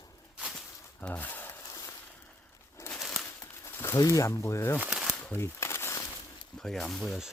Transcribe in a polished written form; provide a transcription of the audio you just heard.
거의 안 보여요. 거의 안 보여서.